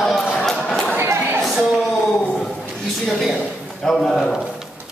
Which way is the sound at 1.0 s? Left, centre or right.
Right.